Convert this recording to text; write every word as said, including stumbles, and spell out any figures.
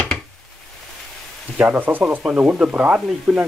Ja, das lassen wir erstmal eine Runde braten. Ich bin dann